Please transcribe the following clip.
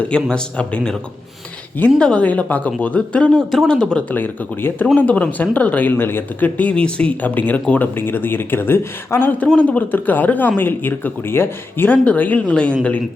MS அப்படின்னு இருக்கும். இந்த வகையில் பார்க்கும்போது திருவனந்தபுரத்தில் இருக்கக்கூடிய திருவனந்தபுரம் சென்ட்ரல் ரயில் நிலையத்துக்கு TVC அப்படிங்கிற கோடு அப்படிங்கிறது இருக்கிறது. ஆனால் திருவனந்தபுரத்திற்கு அருகாமையில் இருக்கக்கூடிய இரண்டு ரயில் நிலையங்களின்